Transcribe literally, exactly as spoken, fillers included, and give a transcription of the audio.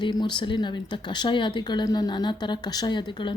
ಮೂರು ಸಲ ನಾವು ಇಂಥ ಕಷಾಯಾದಿಗಳನ್ನು, ನಾನಾ ಥರ ಕಷಾಯಾದಿಗಳನ್ನು.